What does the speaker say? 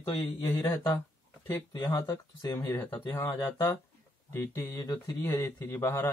तो यही रहता, ठीक, तो यहाँ तक तो सेम ही रहता, तो यहाँ आ जाता dt, ये जो 3 है ये 3 बाहर।